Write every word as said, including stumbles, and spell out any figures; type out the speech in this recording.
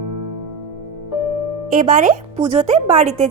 এবারে পুজোতে বাড়িতে।